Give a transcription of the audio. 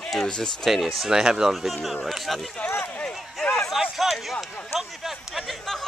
It was instantaneous, and I have it on video, actually. Yes, I cut you. Help me back.